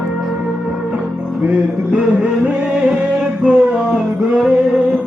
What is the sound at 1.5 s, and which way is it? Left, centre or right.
Music, centre.